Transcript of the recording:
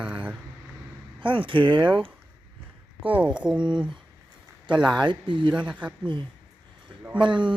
ห้องแถว ก็คงจะหลายปีแล้วนะครับนี่ มัน